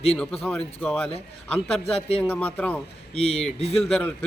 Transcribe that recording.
దీన్ని ఉపసంహరించుకోవాలి. అంతర్జాతీయంగా మాత్రం ఈ డీజిల్ ధరలు.